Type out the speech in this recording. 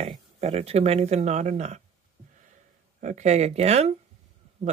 Better too many than not enough. Okay, again,